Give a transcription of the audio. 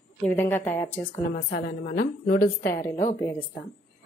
ఈ విధంగా తయారు చేసుకున్న మసాలాను మనం నూడిల్స్ తయారీలో ఉపయోగిస్తాం.